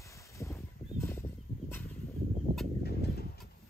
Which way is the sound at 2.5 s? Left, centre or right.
Right.